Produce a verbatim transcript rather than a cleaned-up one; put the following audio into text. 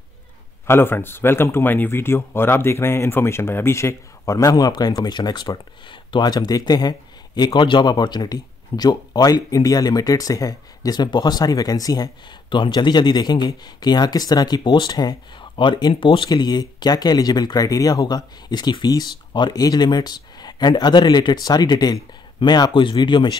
Hello friends, welcome to my new video और आप देख रहे हैं इन्फॉर्मेशन बाय अभिषेक और मैं हूं आपका इन्फॉर्मेशन एक्सपर्ट। तो आज हम देखते हैं एक और जॉब अपॉर्चुनिटी जो oil India limited से है, जिसमें बहुत सारी वैकेंसी हैं। तो हम जल्दी जल्दी देखेंगे कि यहाँ किस तरह की पोस्ट हैं और इन पोस्ट के लिए क्या क्या एलिजिबल क्राइटेरिया होगा, इसकी फ़ीस और age limits and other related सारी डिटेल मैं आपको इस वीडियो में।